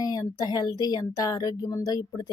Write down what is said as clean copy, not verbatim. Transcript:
ఎంత హెల్తీ, ఎంత ఆరోగ్యం ఉందో ఇప్పుడు.